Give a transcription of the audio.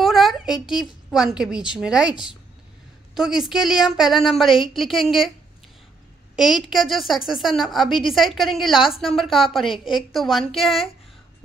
और 81 के बीच में, राइट। तो इसके लिए हम पहला नंबर 8 लिखेंगे। 8 का जो सक्सेसर अभी डिसाइड करेंगे लास्ट नंबर कहाँ पर है। एक तो 1 के है,